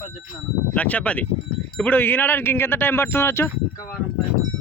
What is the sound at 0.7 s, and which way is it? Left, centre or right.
Speech, centre.